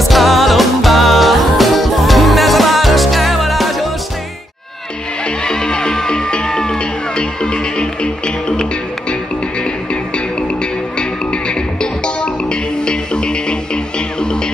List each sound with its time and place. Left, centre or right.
0.0 s music: centre
5.4 s music: left
10.1 s music: left